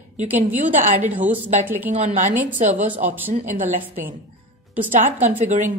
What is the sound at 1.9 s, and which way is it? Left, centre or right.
A woman's voice, right.